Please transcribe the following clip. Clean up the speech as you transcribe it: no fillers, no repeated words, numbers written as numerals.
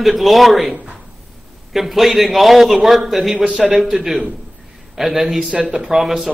To glory, completing all the work that he was set out to do. And then he sent the promise of